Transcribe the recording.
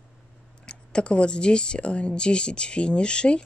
Так вот, здесь 10 финишей.